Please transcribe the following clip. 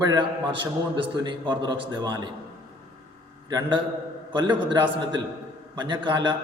Mar ശമൂൻ ദസ്തൂനി orthodox ദേവാലയം. 2. കൊല്ലം ഭദ്രാസനത്തിൽ മഞ്ഞക്കാല